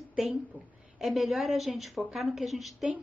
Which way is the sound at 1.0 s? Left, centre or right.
Centre.